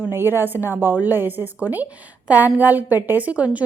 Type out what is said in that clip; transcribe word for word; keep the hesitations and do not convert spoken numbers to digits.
నెయ్యి రాసిన బౌల్లో వేసేసుకొని ఫ్యాన్ గాలికి పెట్టేసి కొంచెం.